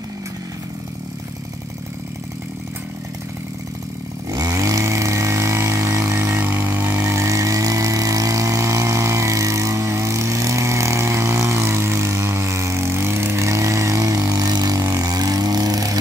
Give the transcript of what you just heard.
(no speech)